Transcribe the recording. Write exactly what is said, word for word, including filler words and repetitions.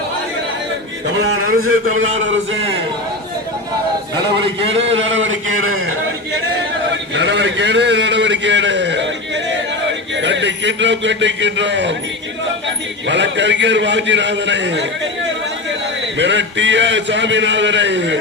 தமிழ்நாடு அரசு, தமிழ்நாடு அரசு, நடவடிக்கை எடு, நடவடிக்கை எடு, நடவடிக்கை எடு, நடவடிக்கை எடு. கண்டிக்கின்றோம், கண்டிக்கின்றோம். வழக்கறிஞர் வாஞ்சிநாதனை மிரட்டிய சாமிநாதனை.